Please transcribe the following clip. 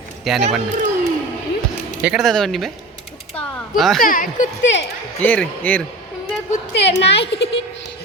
ಧ್ಯಾನ ಬಣ್ಣ ಎಕಡದ ಬನ್ನಿ ಬೇ. ಕುತ್ತೆ ಕುತ್ತೆ. ಏರು ಏರು. ಕುತ್ತೆ ನಾಯಿ.